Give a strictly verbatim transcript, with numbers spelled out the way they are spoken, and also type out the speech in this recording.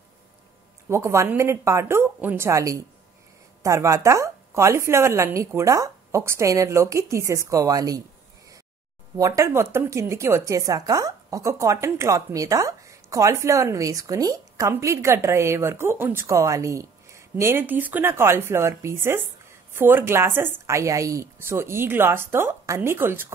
ఒక one minute పాటు ఉంచాలి. తర్వాత కాలీఫ్లవర్లన్నీ కూడా ఒక స్ట్రైనర్లోకి తీసేసుకోవాలి. వాటర్ మొత్తం కిందికి వచ్చేసాక ఒక కాటన్ క్లాత్ మీద కాలీఫ్లవర్ని వేసుకుని కంప్లీట్గా డ్రై అయ్యే వరకు ఉంచుకోవాలి. నేను తీసుకున్న cauliflower pieces four glasses అయ్యాయి. సో ఈ గ్లాస్తో అన్నీ కొలుచుకో.